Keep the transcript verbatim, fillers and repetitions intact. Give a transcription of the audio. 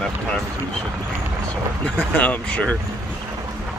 Enough times we shouldn't be so. I'm sure.